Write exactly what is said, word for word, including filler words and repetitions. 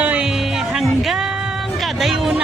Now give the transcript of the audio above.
Ay, hanggang kadayuna.